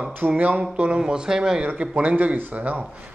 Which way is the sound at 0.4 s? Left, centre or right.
Right.